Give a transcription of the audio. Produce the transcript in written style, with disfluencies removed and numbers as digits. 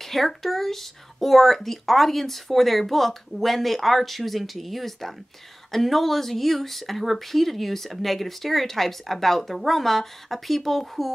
characters or the audience for their book when they are choosing to use them. Enola's use and her repeated use of negative stereotypes about the Roma, a people who